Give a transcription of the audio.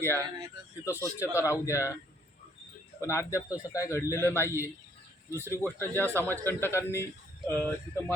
घ्या, तिथं स्वच्छता राहू द्या, पण अद्याप तसं काय घडलेलं नाही आहे. दुसरी गोष्ट, ज्या समाजकंटकांनी तिथं.